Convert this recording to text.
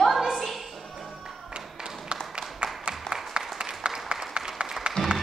主。